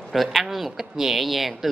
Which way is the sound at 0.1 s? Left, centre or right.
Centre.